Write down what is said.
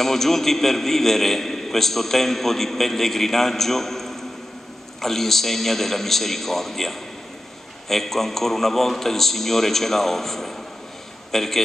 Siamo giunti per vivere questo tempo di pellegrinaggio all'insegna della misericordia. Ecco, ancora una volta il Signore ce la offre, perché